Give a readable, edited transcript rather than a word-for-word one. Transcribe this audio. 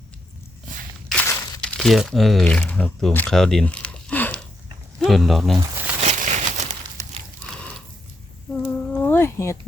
เกี้ยเออดอกตูมขาวดิน เพิ่นดอกหนึง โอ้ยเห็ด